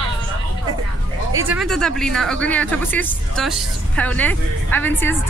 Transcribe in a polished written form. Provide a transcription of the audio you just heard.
Jedziemy do Dublina. Ogólnie autobus jest dość pełny, a więc jest.